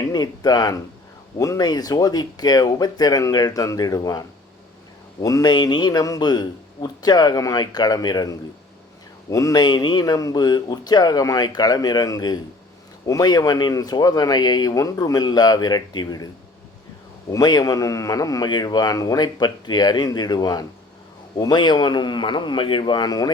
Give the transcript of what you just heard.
எண்ணித்தான் உன்னை சோதிக்க உபத்திரங்கள் தந்திடுவான். உன்னை நீ நம்பு, உற்சாகமாய் களமிறங்கு. உன்னை நீ நம்பு, உற்சாகமாய் களமிறங்கு. உமையவனின் சோதனையை ஒன்றுமில்லா விரட்டிவிடு. உமையவனும் மனம் மகிழ்வான், உனை பற்றி அறிந்திடுவான். உமையவனும் மனம் மகிழ்வான், உனை.